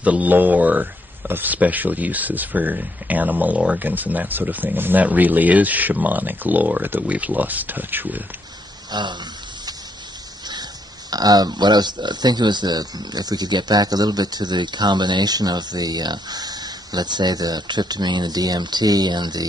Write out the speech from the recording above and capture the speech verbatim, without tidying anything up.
The lore of special uses for animal organs and that sort of thing. I mean, that really is shamanic lore that we've lost touch with. Um, um, what I was thinking was that if we could get back a little bit to the combination of the, uh, let's say, the tryptamine, the D M T, and the